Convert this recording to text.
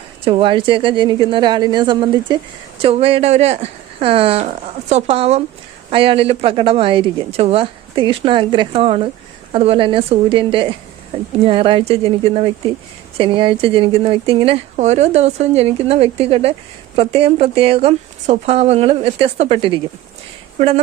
ചൊവ്വാഴ്ചയൊക്കെ ജനിക്കുന്ന ഒരാളിനെ സംബന്ധിച്ച് ചൊവ്വയുടെ ഒരു സ്വഭാവം അയാളിൽ പ്രകടമായിരിക്കും. ചൊവ്വ തീക്ഷ്ണാഗ്രഹമാണ്. അതുപോലെ തന്നെ സൂര്യന്റെ ഞായറാഴ്ച ജനിക്കുന്ന വ്യക്തി, ശനിയാഴ്ച ജനിക്കുന്ന വ്യക്തി, ഇങ്ങനെ ഓരോ ദിവസവും ജനിക്കുന്ന വ്യക്തികളുടെ പ്രത്യേകം പ്രത്യേകം സ്വഭാവങ്ങൾ വ്യത്യസ്തപ്പെട്ടിരിക്കും. ഇവിടെ.